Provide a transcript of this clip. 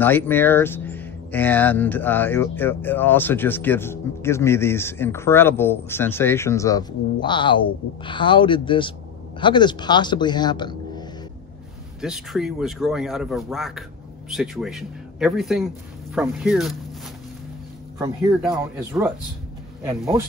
Nightmares, and it also just gives me these incredible sensations of, wow, how could this possibly happen? This tree was growing out of a rock situation. Everything from here down is roots, and most